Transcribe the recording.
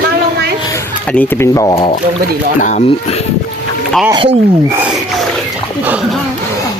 อันนี้จะเป็นบ่อ น้ำ อ้าว